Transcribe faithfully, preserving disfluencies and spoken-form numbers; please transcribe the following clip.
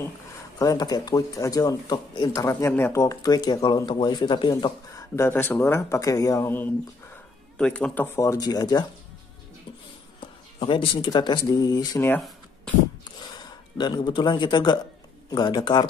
Kalian pakai Tweak aja untuk internetnya, network Tweak ya kalau untuk WiFi, tapi untuk data seluler pakai yang Tweak untuk empat G aja. Oke, di sini kita tes di sini ya. Dan kebetulan kita gak nggak ada kartu.